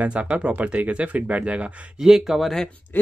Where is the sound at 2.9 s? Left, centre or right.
Left.